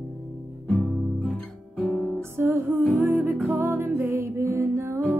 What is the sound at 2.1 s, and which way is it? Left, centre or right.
Music, right.